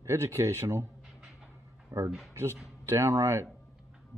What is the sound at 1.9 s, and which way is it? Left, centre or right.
Speech, right.